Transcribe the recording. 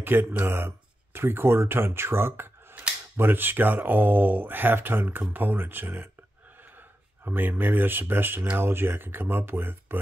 Getting a 3/4 ton truck, but it's got all half-ton components in it. I mean, maybe that's the best analogy I can come up with, but.